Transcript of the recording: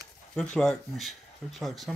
Looks like some.